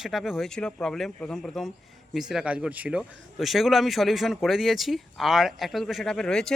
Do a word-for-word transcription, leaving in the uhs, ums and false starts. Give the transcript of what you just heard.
Set হয়েছিল problem, প্রথম প্রথম মিস্ত্রিরা কাজ করছিল, তো সেগুলো আমি সলিউশন করে দিয়েছি। আর একটা দুটো সেট রয়েছে।